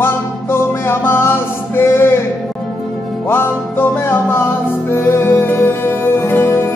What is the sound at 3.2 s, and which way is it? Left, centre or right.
Music, left.